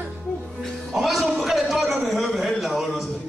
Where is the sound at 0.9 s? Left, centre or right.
Centre.